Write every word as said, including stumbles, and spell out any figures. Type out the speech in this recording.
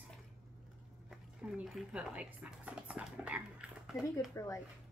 And you can put like snacks and stuff in there. That'd be good for like